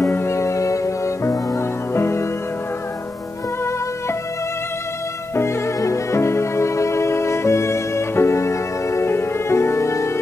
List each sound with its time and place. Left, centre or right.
0.0 s music: left
5.3 s music: left